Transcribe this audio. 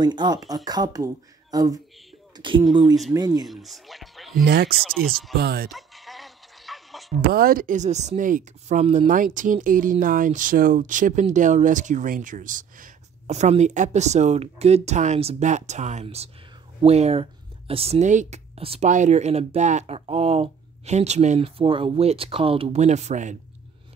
Up a couple of King Louie's minions. Next is Bud. Bud is a snake from the 1989 show Chip 'n Dale Rescue Rangers, from the episode Good Times, Bad Times, where a snake, a spider, and a bat are all henchmen for a witch called Winifred.